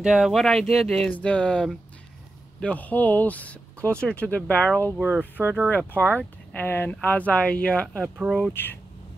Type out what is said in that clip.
What I did is the holes closer to the barrel were further apart, and as I approach